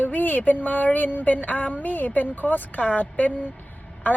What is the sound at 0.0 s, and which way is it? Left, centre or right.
A woman's voice, left.